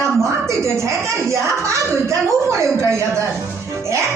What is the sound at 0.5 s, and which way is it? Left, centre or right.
A woman's voice, right.